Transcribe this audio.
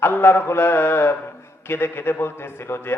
আল্লাহর গোলাম কেঁদে কেঁদে বলতেছিল যে।